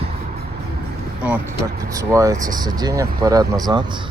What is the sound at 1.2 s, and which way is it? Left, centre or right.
Speech, centre.